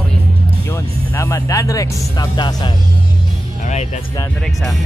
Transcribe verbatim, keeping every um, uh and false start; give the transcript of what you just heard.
Yun, salamat. Danrex Tapdasan. Alright, that's Danrex ha.